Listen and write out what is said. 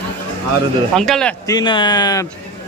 Uncle तीन।